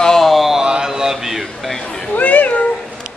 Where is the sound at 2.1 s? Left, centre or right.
Left.